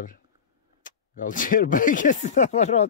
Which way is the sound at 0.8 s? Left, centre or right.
Left.